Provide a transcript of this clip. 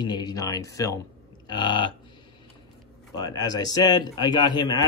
1989 film. But as I said, I got him out